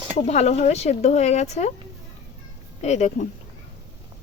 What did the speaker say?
খুব ভালোভাবে সেদ্ধ হয়ে গেছে, এই দেখুন।